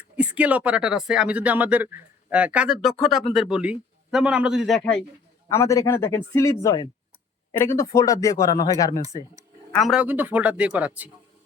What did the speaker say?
Scale operator আছে। আমি যদি আমাদের কাজের দক্ষতা আপনাদের বলি, যেমন আমরা যদি দেখাই, আমাদের এখানে দেখেন স্লিপ জয়েন, এটা কিন্তু ফোল্ডার দিয়ে করানো হয় গার্মেন্টসে, আমরাও কিন্তু ফোল্ডার দিয়ে করাচ্ছি।